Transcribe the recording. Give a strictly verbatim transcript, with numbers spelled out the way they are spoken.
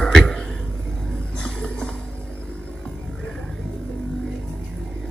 Kabeh.